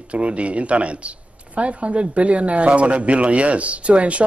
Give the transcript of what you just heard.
Through the internet. 500 billion naira. 500 billion, yes. To ensure